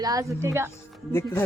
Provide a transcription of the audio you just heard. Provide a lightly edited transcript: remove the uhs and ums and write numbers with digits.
রাজ উঠেগা। দেখতে।